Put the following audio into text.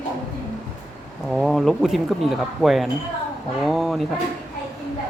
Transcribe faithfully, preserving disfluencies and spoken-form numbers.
อ๋อหลวงปู่ทิมก็มีเหรอครับแหวนอ๋อนี่ครับ ใครกินแบบ